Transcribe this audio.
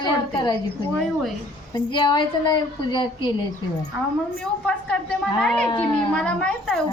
करायची पूजा. होय होय. पण जेवायचं नाही पूजा केल्याशिवाय. अहो, मग मी उपवास करते म्हणाले की मी, मला माहित आहे.